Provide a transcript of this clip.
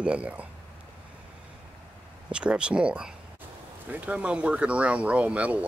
Now. Let's grab some more. Anytime I'm working around raw metal.